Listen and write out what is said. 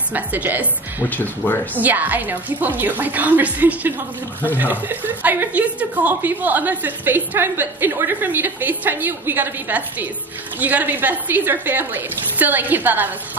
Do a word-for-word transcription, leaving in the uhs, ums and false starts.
Messages. Which is worse. Yeah, I know. People mute my conversation all the time. Yeah. I refuse to call people unless it's FaceTime, but in order for me to FaceTime you, we gotta be besties. You gotta be besties or family. So like you thought I was